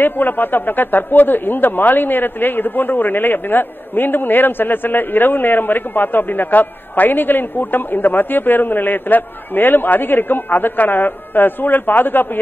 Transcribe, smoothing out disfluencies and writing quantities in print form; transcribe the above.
போல பார்த்தோம் அப்படின்னாக்கா தற்போது இந்த மாலை நேரத்திலே இது போன்ற ஒரு நிலை அப்படின்னா மீண்டும் நேரம் செல்ல செல்ல இரவு நேரம் வரைக்கும் பார்த்தோம் அப்படின்னாக்கா பயணிகளின் கூட்டம் இந்த மத்திய பேருந்து நிலையத்தில் மேலும் அதிகரிக்கும். அதற்கான சூழல் பாதுகாப்பு.